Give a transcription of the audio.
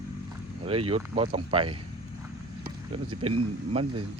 ก็เลยหยุดบ่ต้องไป แล้วมันสิเป็น